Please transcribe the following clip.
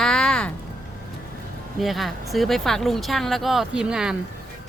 เนี่ยค่ะ ซื้อไปฝากลุงช่างแล้วก็ทีมงาน